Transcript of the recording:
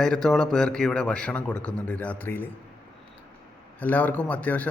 1000-ഓളം പേർക്ക് ഇവിടെ ഭക്ഷണം കൊടുക്കുന്നുണ്ട് രാത്രിയിൽ. എല്ലാവർക്കും അത്യാവശ്യം.